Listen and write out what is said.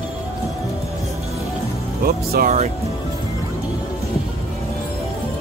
Oops, sorry.